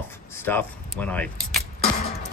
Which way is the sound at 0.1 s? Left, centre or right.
Centre.